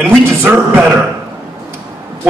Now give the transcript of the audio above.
And we deserve better.